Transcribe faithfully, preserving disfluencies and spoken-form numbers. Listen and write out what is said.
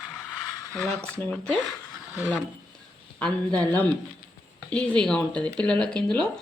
లాక్స్ని పెడితే లం, అందలం. ఈజీగా ఉంటుంది పిల్లలకి ఇందులో.